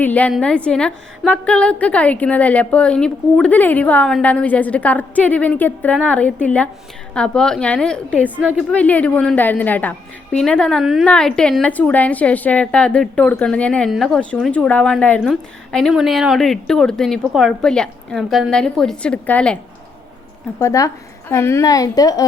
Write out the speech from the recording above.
ഇല്ല. എന്താണെന്ന് വെച്ച് കഴിഞ്ഞാൽ മക്കളൊക്കെ കഴിക്കുന്നതല്ലേ, അപ്പോൾ ഇനി കൂടുതൽ എരിവാവണ്ടെന്ന് വിചാരിച്ചിട്ട് കറക്റ്റ് എരിവ് എനിക്ക് എത്രയാണെന്ന് അറിയത്തില്ല. അപ്പോൾ ഞാൻ ടേസ്റ്റ് നോക്കിയപ്പോൾ വലിയ എരിവൊന്നും ഉണ്ടായിരുന്നില്ല കേട്ടോ. പിന്നെ അതാ നന്നായിട്ട് എണ്ണ ചൂടായതിന് ശേഷമായിട്ട് അത് ഇട്ട് കൊടുക്കേണ്ടത്. ഞാൻ എണ്ണ കുറച്ചും കൂടി ചൂടാവാണ്ടായിരുന്നു, അതിന് മുന്നേ ഞാൻ ഓൾറെഡി ഇട്ട് കൊടുത്തു. ഇനിയിപ്പോൾ കുഴപ്പമില്ല, നമുക്കതെന്തായാലും പൊരിച്ചെടുക്കാം അല്ലേ. അപ്പോൾ അതാ നന്നായിട്ട്.